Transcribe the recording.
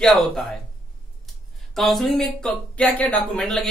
क्या होता है, काउंसलिंग में क्या क्या डॉक्यूमेंट लगे।